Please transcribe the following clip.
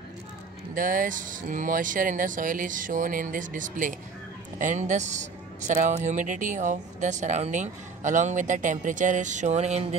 The moisture in the soil is shown in this display, and the humidity of the surrounding along with the temperature is shown in this.